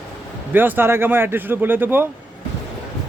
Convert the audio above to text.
Viewers, তার আগে আমার অ্যাড্রেসটা বলে দেবো।